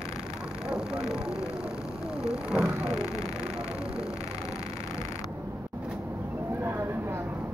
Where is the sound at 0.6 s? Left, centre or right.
Centre.